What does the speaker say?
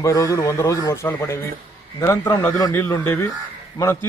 90 రోజులు, 100 రోజులు వర్షాలు పడేవి, నిరంతరం నదిలో నీళ్లు ఉండేవి. మనం.